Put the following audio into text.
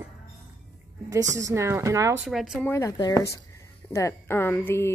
This is now, and I also read somewhere that the